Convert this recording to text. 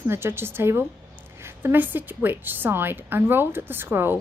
From the judge's table. The message witch sighed, unrolled the scroll.